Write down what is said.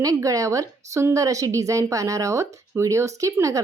Neck गळ्यावर सुंदर अशी design पाहणार आहोत. व्हिडिओ स्किप न करता.